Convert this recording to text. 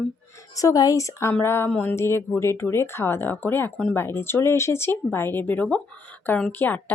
So guys, আমরা মন্দিরে ঘুরে টুরে খাওয়া দাওয়া করে এখন বাইরে চলে এসেছি। বাইরে বেরোবো, কারণ কি 8টা।